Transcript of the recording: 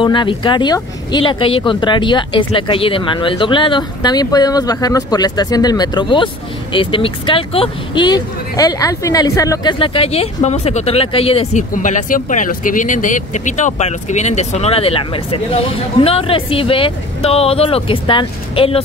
Vicario, y la calle contraria es la calle de Manuel Doblado. También podemos bajarnos por la estación del Metrobús, Mixcalco, y al finalizar lo que es la calle, vamos a encontrar la calle de Circunvalación para los que vienen de Tepito o para los que vienen de Sonora de la Merced. Nos recibe todo lo que están en los